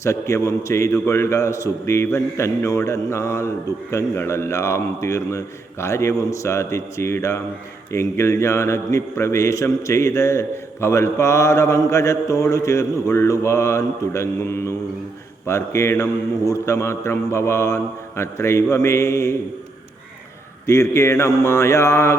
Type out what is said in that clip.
സഖ്യവും ചെയ്തു കൊള്ളുക സുഗ്രീവൻ തന്നോടെന്നാൽ ദുഃഖങ്ങളെല്ലാം തീർന്ന് കാര്യവും സാധിച്ചിടാം. എങ്കിൽ ഞാൻ അഗ്നിപ്രവേശം ചെയ്ത് ഭവൽപാദപങ്കജത്തോടു ചേർന്നുകൊള്ളുവാൻ തുടങ്ങുന്നു. പാർക്കേണം മുഹൂർത്തമാത്രം ഭവാൻ അത്രൈവ മേ തീർക്കേണം മായാ.